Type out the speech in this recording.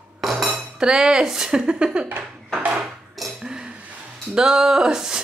3, 2.